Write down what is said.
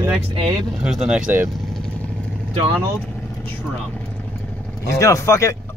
Next Abe? Who's the next Abe? Donald Trump. He's going to fuck it.